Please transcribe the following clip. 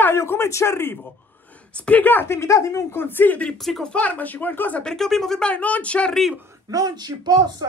Come ci arrivo? Spiegatemi, datemi un consiglio degli psicofarmaci, qualcosa, perché io 1 febbraio non ci arrivo, non ci posso.